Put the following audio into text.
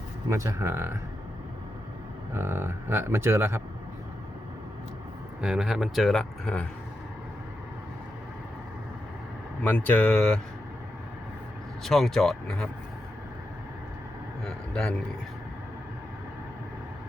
มันจะหา อ่ะมันเจอแล้วครับ เห็นไหมฮะมันเจอละมันเจอ ช่องจอดนะครับ ด้านนี้